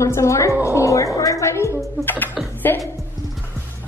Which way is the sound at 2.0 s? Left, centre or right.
Left.